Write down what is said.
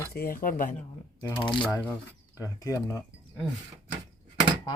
เสียคนบ้าน แต่หอมหลายก็กระเทียมเนาะ อืมหอ